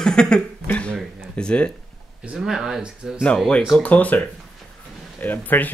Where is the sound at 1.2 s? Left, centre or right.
Centre.